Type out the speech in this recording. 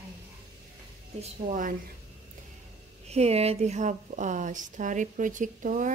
This one. Here they have a starry projector.